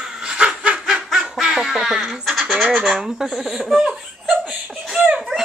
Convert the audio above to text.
Oh, you scared him. He can't breathe.